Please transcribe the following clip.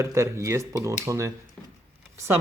Inwerter jest podłączony w